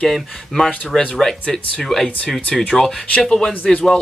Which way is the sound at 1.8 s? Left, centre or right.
Centre.